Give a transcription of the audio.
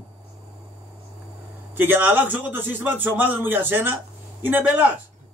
Και για να αλλάξω εγώ το σύστημα της ομάδας μου για σένα, είναι μπελάς.